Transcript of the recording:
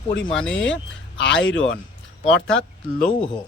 পরিমাণে আয়রন অর্থাৎ লৌহ।